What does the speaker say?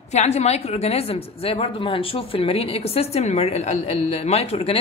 في عندي microorganisms زي برضو ما هنشوف في ال marine ecosystem، ال micro.